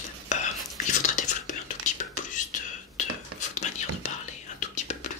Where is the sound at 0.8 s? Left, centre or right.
Left.